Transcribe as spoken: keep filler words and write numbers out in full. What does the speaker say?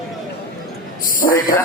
Shri.